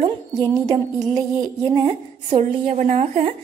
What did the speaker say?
என்னிடம் இல்லையே என சொல்லியவனாக.